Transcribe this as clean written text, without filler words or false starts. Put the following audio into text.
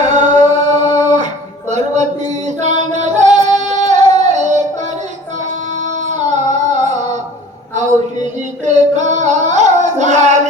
पर्वती सांडले करिता औषधी ते झाली.